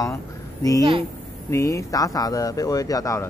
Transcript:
你傻傻的被微微钓到了。